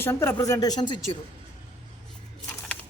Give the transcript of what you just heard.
Representations ఇచ్చారు.